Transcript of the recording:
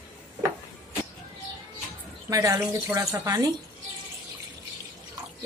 मैं डालूंगी थोड़ा सा पानी।